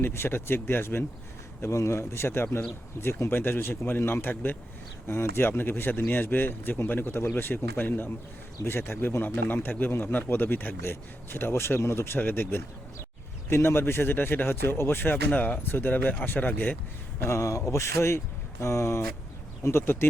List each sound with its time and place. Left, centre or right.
0.0 s speech: left
1.6 s speech: left
17.2 s speech: left